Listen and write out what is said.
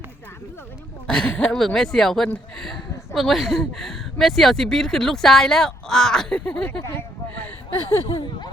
เบิ่งแม่เสี่ยวเพิ่น เบิ่งแม่เสี่ยวสิปีนขึ้นลูกชายแล้ว.